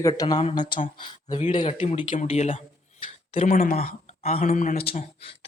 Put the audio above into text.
கட்டணும்னு நினச்சோம், அந்த வீடை கட்டி முடிக்க முடியலை. திருமணம் ஆகணும்னு நினச்சோம்.